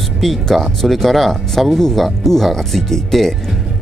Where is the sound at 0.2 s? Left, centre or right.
Centre.